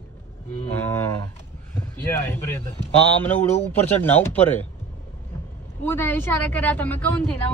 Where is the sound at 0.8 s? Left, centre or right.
Centre.